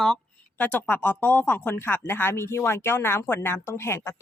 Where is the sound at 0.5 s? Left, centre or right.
Left.